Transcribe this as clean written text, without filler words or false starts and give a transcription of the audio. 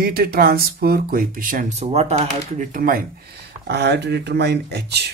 Heat transfer coefficient. So what I have to determine? I have to determine H.